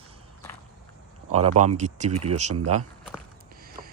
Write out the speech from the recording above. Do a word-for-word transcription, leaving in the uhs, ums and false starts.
Arabam gitti videosunda.